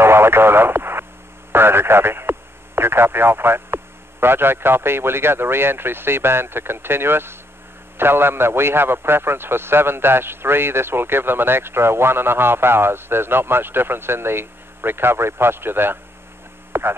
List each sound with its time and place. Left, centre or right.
0.0 s radio: right
1.5 s a man's voice: right
16.7 s hum: right